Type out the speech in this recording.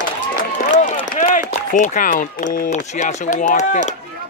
Full count. Oh, she hasn't walked it.